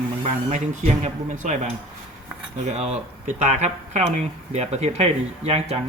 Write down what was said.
บางๆ หมายถึงเคี่ยงครับ บ่แม่นซอยบาง แล้วก็เอาไปตากครับ คราวหนึ่ง แดดประเทศไทยนี่อย่างจัง